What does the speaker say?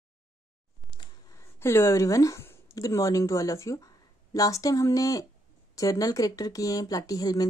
Hello everyone, good morning to all of you. Last time हमने journal character किए हैं प्लाटीहेलमिन्थीस।